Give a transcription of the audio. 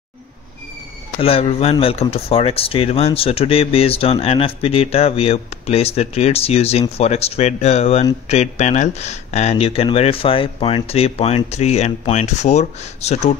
Hello everyone, welcome to Forex Trade One. So today, based on NFP data, we have placed the trades using Forex Trade One trade panel, and you can verify 0.3, 0.3 and 0.4. So total